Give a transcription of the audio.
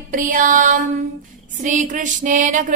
प्रियाम्। श्रीकृष्णेन।